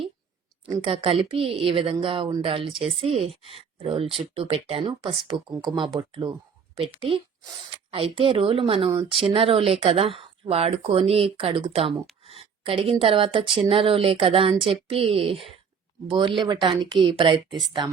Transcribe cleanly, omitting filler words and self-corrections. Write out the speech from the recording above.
ఇంకా కలిపి ఈ విధంగా ఉండ్రాళ్ళు చేసి రోలు చుట్టూ పెట్టాను. పసుపు కుంకుమ బొట్లు పెట్టి. అయితే రోలు మనం చిన్న రోలే కదా వాడుకొని కడుగుతాము. కడిగిన తర్వాత చిన్న రోలే కదా అని చెప్పి బోర్లివ్వటానికి ప్రయత్నిస్తాము.